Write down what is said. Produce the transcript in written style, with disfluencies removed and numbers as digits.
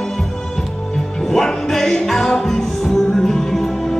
One day I'll be free.